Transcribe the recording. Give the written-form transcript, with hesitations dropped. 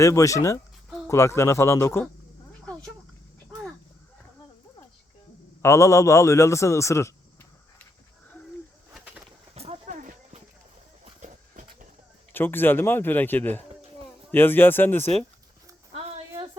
Sev başını. Kulaklarına falan dokun. Çabuk al çabuk. Tekme. Al al al al, öyle alırsan ısırır. Çok güzel değil mi Alperen kedi? Yaz gel sen de sev. Aa ya.